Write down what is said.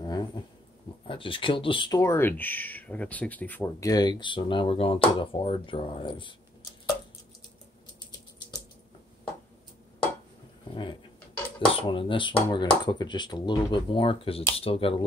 Alright. I just killed the storage. I got 64 gigs, so now we're going to the hard drive. Alright. This one and this one, we're going to cook it just a little bit more because it's still got a